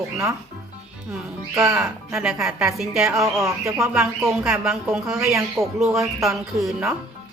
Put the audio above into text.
กเนาะ ก็นั่นแหละค่ะ ตัดสินใจเอาออกเฉพาะบางกรงค่ะ บางกรงเขาก็ยังกกลูกตอนคืนเนาะ